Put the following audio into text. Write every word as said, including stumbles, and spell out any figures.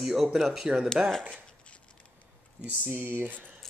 You open up here on the back, you see